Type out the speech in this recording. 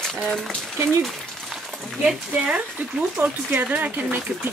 Can you get there, the group all together? I can make a picture.